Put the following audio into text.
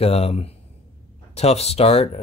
Tough start.